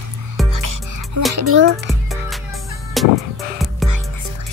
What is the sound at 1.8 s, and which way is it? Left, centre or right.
Music, centre.